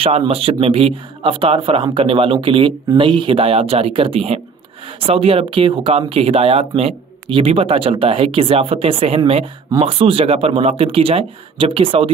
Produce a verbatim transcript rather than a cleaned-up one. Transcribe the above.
शान मस्जिद में भी अफ्तार फराहम करने वालों के लिए नई हिदायत जारी कर दी हैं। सऊदी अरब के हुकाम की हिदायत में ये भी पता चलता है कि ज़ियाफ़तें सहन में मखसूस जगह पर मुनक़िद की जाएँ, जबकि सऊदी।